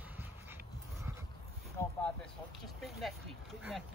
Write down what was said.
Not bad this one, just a bit necky, bit necky.